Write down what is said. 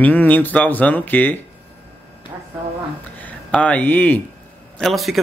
Menino, tu tá usando o quê? Caçola. Aí, ela fica